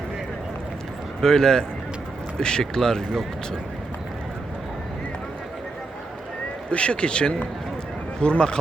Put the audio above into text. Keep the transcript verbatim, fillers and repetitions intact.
Böyle ışıklar yoktu. Işık için hurma.